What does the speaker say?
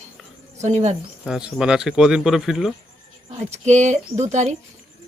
শনিবার দিন। আচ্ছা, মানে আজকে কদিন পরে ফিরলো? আজকে 2 তারিখ।